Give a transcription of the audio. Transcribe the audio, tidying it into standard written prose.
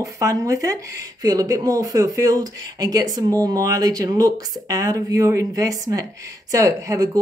Fun with it, feel a bit more fulfilled, and get some more mileage and looks out of your investment. So have a